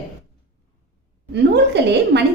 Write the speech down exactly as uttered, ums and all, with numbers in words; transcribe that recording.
நூல்களே மனித.